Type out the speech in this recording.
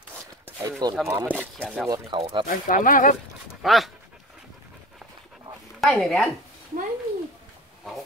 ใส่ต้นหอม ชูรสเขาครับ ไป ตามมาครับ ไป ไปไหนแดน ไม่มี เอา